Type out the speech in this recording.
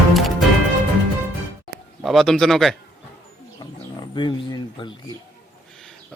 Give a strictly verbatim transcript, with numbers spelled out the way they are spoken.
बाबा, तुमचं नाव काय? भीमसेन फलके.